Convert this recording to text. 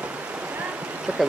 Čekaj.